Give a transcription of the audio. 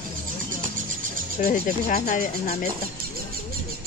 Pero si te fijas, nadie en la mesa.